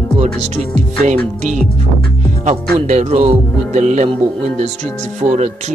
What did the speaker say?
God street fame deep. I couldn't roll with the Lambo in the streets for a trip.